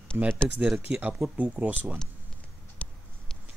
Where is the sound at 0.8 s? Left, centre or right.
Right.